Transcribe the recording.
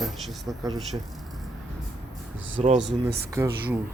Чесно кажучи, зразу не скажу.